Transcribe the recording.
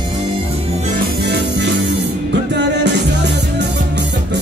Contaré la historia de una famosa.